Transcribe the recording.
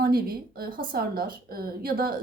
Manevi hasarlar ya da.